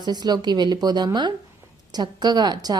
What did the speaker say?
ప్రాసెస్లోకి వెళ్ళిపోదామా? చక్కగా.